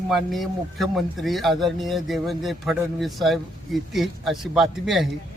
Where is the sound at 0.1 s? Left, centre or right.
Centre.